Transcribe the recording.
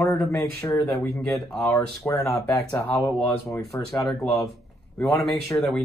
In order to make sure that we can get our Squareknot back to how it was when we first got our glove, we want to make sure that we